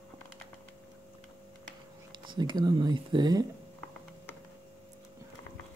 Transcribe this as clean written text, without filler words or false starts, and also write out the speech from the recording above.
So get underneath there.